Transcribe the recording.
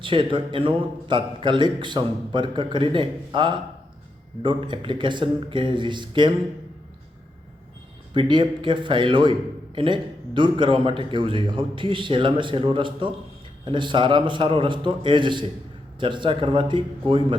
છે તો એનો તાત્કાલિક સંપર્ક કરીને આ ડોટ એપ્લિકેશન કે સ્કેમ પીડીએફ કે ફાઇલ હોય એને દૂર કરવા માટે કહેવું જોઈએ. સૌથી સહેલામાં સહેલો રસ્તો અને સારામાં સારો રસ્તો એ જ છે. ચર્ચા કરવાથી કોઈ.